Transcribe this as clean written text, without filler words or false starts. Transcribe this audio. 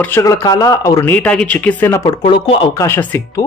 ವರ್ಷಗಳ ಕಾಲ ಅವರು ನೀಟಾಗಿ ಚಿಕಿತ್ಸೆಯನ್ನ ಪಡ್ಕೊಳ್ಳೋಕ್ಕೂ ಅವಕಾಶ ಸಿಕ್ತು.